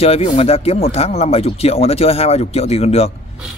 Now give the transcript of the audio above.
Chơi ví dụ người ta kiếm một tháng 50-70 triệu, người ta chơi 20-30 triệu thì còn được.